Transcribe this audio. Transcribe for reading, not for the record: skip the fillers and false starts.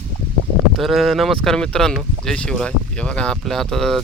तर नमस्कार मित्रांनो, जय शिवराय. हे बघा, आपल्या आता.